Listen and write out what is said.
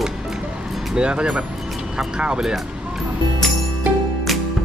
เนื้อเขาจะแบบทับข้าวไปเลยอ่ะ